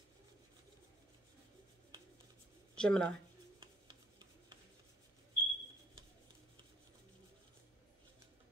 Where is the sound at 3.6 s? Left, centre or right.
Centre.